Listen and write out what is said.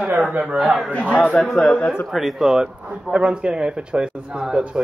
I remember it happening. Oh, that's a pretty thought. Everyone's getting ready for choices because we've got choices.